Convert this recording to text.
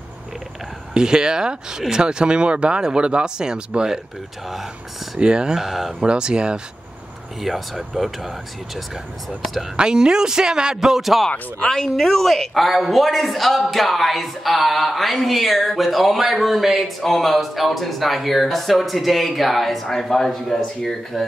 Yeah. Yeah? Tell me more about it. What about Sam's butt? Botox. Yeah? What else he have? He also had Botox. He had just gotten his lips done. I knew Sam had Botox! I knew it! All right, what is up, guys? I'm here with all my roommates, almost. Elton's not here. So today, guys, I invited you guys here because